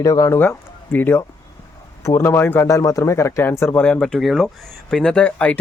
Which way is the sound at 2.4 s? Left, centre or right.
Left.